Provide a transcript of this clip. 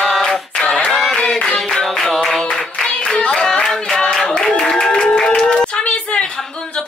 사랑하는 김영성 축하합니다. 참이슬 담금주.